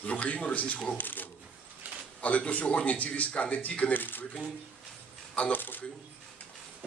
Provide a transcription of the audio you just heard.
З україно-російського кордону. Але до сьогодні ці війська не тільки не відкликані, а навпаки.